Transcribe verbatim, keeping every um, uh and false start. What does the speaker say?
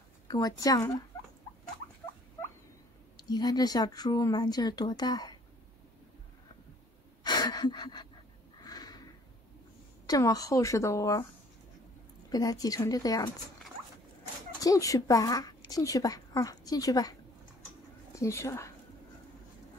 跟我犟呢。你看这小猪蛮劲儿多大呀！这么厚实的窝，被它挤成这个样子。进去吧，进去吧，啊，进去吧，进去了。